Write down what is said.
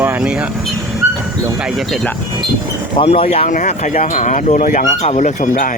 อันนี้ฮะ ลงไกลจะเสร็จละ พร้อมรอยางนะฮะใครจะหาดูรอยางก็เข้ามาเลือกชมได้